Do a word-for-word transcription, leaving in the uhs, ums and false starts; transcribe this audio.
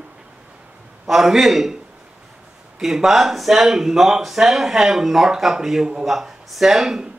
और विल के बाद shall not, shall have not का प्रयोग होगा। शैल।